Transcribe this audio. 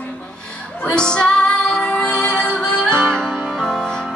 Wish I had a river.